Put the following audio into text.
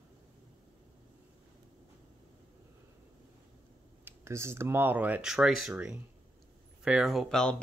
This is the model at Tracery, Fairhope, Alabama.